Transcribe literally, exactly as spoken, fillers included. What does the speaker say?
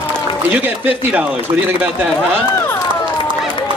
And you get fifty dollars. What do you think about that, huh?